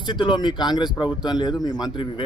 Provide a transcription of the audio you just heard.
పరిస్థితిలో మీ కాంగ్రెస్ ప్రభుత్వం లేదు, మీ మంత్రి వివేక్.